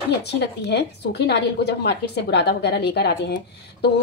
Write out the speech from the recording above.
इतनी अच्छी लगती है। सूखे नारियल को जब मार्केट से बुरादा वगैरह लेकर आते हैं तो।